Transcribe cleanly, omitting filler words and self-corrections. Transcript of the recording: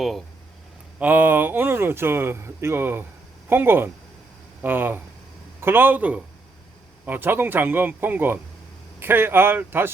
오늘은 저 이거 폰건 클라우드 자동 잠금 폰건 KR-